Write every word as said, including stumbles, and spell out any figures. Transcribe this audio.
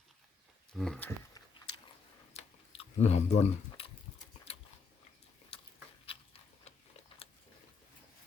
อืม หอมด้วน